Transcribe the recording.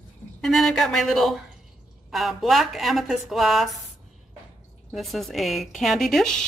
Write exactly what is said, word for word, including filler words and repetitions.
And then I've got my little uh, black amethyst glass. This is a candy dish.